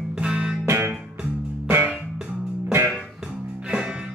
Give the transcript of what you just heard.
(no speech)